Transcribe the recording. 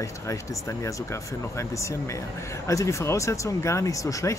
Vielleicht reicht es dann ja sogar für noch ein bisschen mehr. Also die Voraussetzungen gar nicht so schlecht.